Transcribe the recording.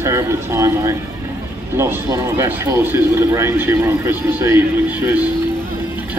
Terrible time. I lost one of my best horses with a brain tumour on Christmas Eve, which was